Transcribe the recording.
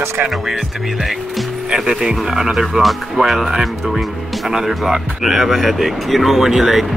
It's kind of weird to be like editing another vlog while I'm doing another vlog. I have a headache. You know when you like